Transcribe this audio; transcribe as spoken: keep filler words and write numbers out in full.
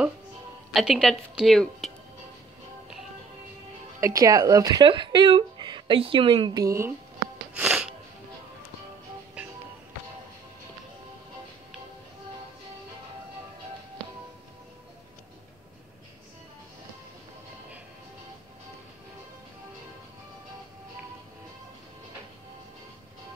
I think that's cute. A cat loving a human being.